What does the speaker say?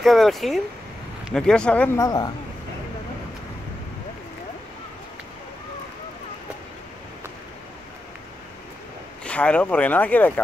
Que del Gil no quiere saber nada. Claro, porque no la quiere.